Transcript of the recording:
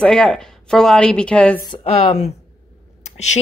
I got Furlotti because she